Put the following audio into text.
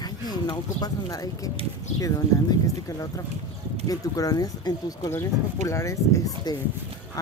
Calle, no ocupas andar ahí que donando y que este y que el otro. Y en tus colonias populares,